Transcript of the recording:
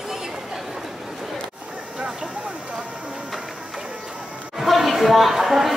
本日は麻布。